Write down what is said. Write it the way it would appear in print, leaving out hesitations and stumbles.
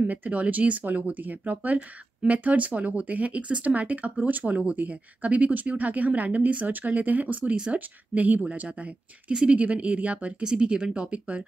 Methodologies follow होती हैं, proper methods follow होते हैं, एक systematic approach follow होती है। कभी भी कुछ भी उठा के हम रैंडमली सर्च कर लेते हैं, उसको रिसर्च नहीं बोला जाता है। किसी भी गिवन एरिया पर, किसी भी गिवन टॉपिक पर।